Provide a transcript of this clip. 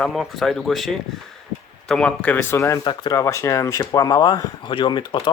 Samo, po całej długości. Tą łapkę wysunąłem, ta, która właśnie mi się połamała. Chodziło mi o to.